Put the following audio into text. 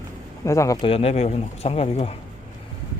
내 장갑도 내 배에 올려놓고 장갑 이거.